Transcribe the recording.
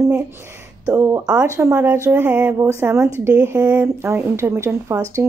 में। तो आज हमारा जो है वो 7th day है इंटरमिटेंट फास्टिंग।